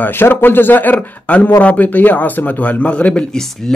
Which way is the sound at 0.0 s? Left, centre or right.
Left.